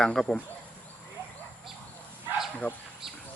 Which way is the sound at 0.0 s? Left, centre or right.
Centre.